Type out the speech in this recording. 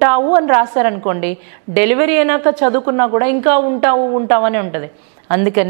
ఉంటావు అని రాశారనుకోండి, డెలివరీ అయినాక చదువుకున్నా కూడా ఇంకా ఉంటావు ఉంటావు అని ఉంటుంది. అందుకని.